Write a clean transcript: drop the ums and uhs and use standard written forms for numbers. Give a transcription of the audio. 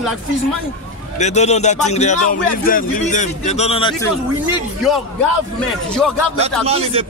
Like fees money. They don't know that thing. They don't leave them, leave them. They don't know nothing. Because we need your government. Your government. That man is a